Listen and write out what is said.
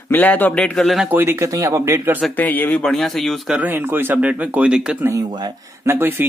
मिला है तो अपडेट कर लेना, कोई दिक्कत नहीं, आप अपडेट कर सकते हैं। ये भी बढ़िया से यूज कर रहे हैं, इनको इस अपडेट में कोई दिक्कत नहीं हुआ है, ना कोई।